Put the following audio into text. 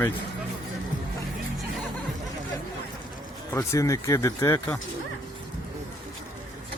Працівники ДТЕКа.